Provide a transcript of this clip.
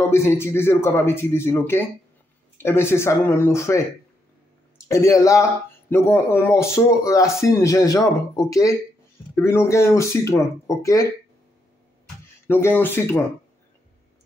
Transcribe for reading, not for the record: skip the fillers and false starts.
Ou bezwen itilize l, ou kapab itilize l, ok. Ebyen se sa nou menm nou fè. Ebyen la, nou gen yon mòso rasin jenjanm, ok. Epi nou gen yon sitwon, ok. Nou gen yon sitwon.